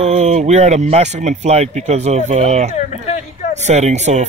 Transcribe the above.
We are at a maximum flight because of settings. So.